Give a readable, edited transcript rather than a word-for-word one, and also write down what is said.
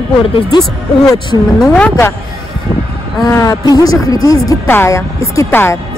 Города. Здесь очень много приезжих людей из Китая.